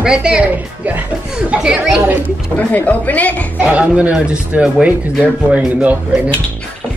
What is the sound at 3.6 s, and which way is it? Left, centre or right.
Speech, centre.